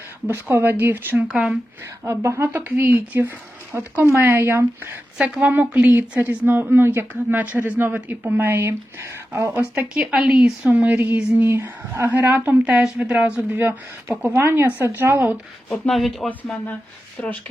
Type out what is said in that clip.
Бускова дівчинка, багато квітів, от комея, це квамоклі, це ну, як наче різновид іпомеї. Ось такі алісуми різні, агератум теж відразу дві пакування саджала, от навіть ось в мене трошки.